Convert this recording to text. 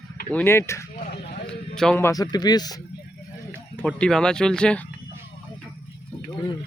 উইনেট চং 62 পিস, 40 বাঁধা চলছে।